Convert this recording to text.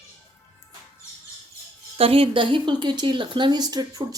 तर ही दही फुलकीची Lucknowi street food.